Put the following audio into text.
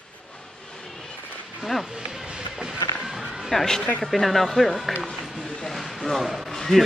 Nou. Ja, als je trek hebt in een augurk. Hier.